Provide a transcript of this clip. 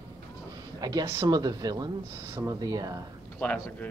I guess some of the villains, some of the Classic.